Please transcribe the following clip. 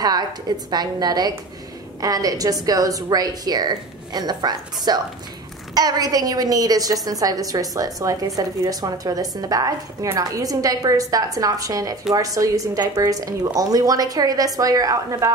It's magnetic, and it just goes right here in the front. So everything you would need is just inside this wristlet. So like I said, if you just want to throw this in the bag and you're not using diapers, that's an option. If you are still using diapers and you only want to carry this while you're out and about,